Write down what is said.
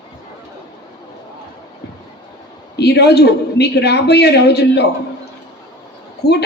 ఈరోజు మీకు రాబోయే రోజుల్లో.